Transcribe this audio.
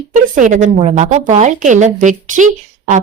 இப்படி செய்யறதன் மூலமாக வாழ்க்கையில வெற்றி